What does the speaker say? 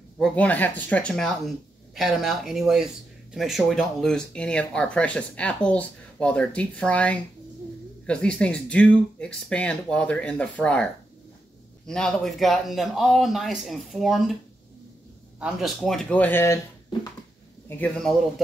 We're going to have to stretch them out and pat them out anyways to make sure we don't lose any of our precious apples while they're deep frying, because these things do expand while they're in the fryer. Now that we've gotten them all nice and formed, I'm just going to go ahead and give them a little